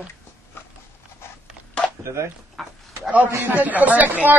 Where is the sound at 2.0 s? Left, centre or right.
Right.